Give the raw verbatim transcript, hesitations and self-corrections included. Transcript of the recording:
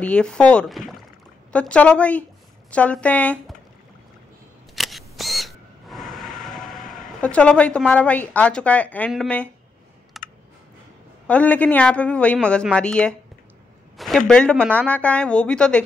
ये फोर। तो चलो भाई चलते हैं। तो चलो भाई तुम्हारा भाई आ चुका है एंड में, और लेकिन यहाँ पे भी वही मगजमारी है कि बिल्ड बनाना कहाँ है वो भी तो देख।